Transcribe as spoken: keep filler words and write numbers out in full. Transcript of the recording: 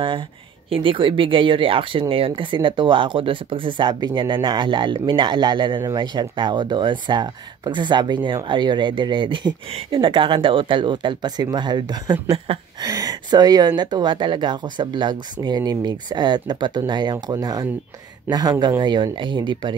Hindi ko ibigay yung reaction ngayon kasi natuwa ako doon sa pagsasabi niya na naalala, minaalala na naman siyang tao doon sa pagsasabi niya yung "Are you ready, ready?" Yung nagkakanta utal-utal pa si Mahal doon. So yun, natuwa talaga ako sa vlogs ngayon ni Migs at napatunayan ko na, na hanggang ngayon ay hindi pa rin.